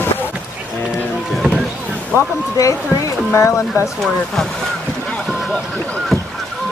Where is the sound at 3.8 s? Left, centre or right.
Centre.